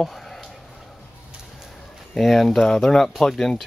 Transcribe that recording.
And they're not plugged into